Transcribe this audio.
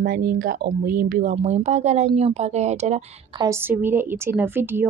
Nga omuyimbi wammwe. Mbaagala nnyo, mpaagala ddala. Kansuubire nti eno vidiyo.